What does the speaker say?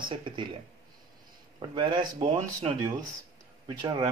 Epithelium. But whereas Bohn's nodules, which are